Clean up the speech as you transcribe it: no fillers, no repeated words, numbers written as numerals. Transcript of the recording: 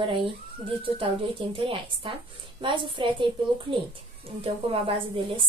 Aí de total de R$ 80, tá? Mais o frete aí pelo cliente. Então, como a base dele é